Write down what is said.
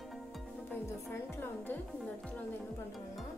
இப்போ இந்த ஃப்ரண்ட்டில் வந்து இந்த இடத்துல வந்து என்ன பண்ணுறோன்னா,